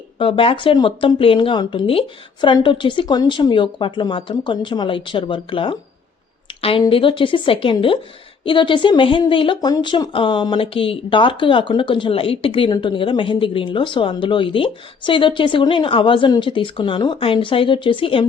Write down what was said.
Back side మొత్తం ప్లెయిన్గా ఉంటుంది. ఫ్రంట్ వచ్చేసి కొంచెం యోక్ పార్ట్లో మాత్రం కొంచెం అలా ఇచ్చారు వర్క్లా. అండ్ ఇది వచ్చేసి సెకండ్. ఇది వచ్చేసి మెహందీలో కొంచెం మనకి డార్క్ కాకుండా కొంచెం లైట్ గ్రీన్ ఉంటుంది కదా మెహందీ గ్రీన్లో, సో అందులో ఇది. సో ఇది వచ్చేసి కూడా నేను అవాజా నుంచి తీసుకున్నాను. అండ్ సైజ్ వచ్చేసి M.